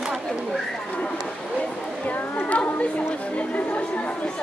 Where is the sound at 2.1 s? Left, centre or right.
Left.